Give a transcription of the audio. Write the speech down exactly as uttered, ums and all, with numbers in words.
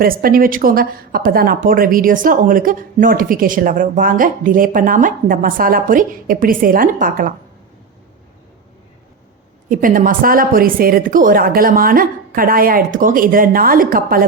Press பண்ணி வச்சுக்கோங்க. அப்போ தான் நான் போடுற வீடியோஸில் உங்களுக்கு நோட்டிஃபிகேஷனில் வரும். வாங்க, டிலே பண்ணாமல் இந்த மசாலா பொரி எப்படி செய்யலான்னு பார்க்கலாம். இப்போ இந்த மசாலா பொரி செய்கிறதுக்கு ஒரு அகலமான கடாயாக எடுத்துக்கோங்க. இதில் நாலு கப் அளவு.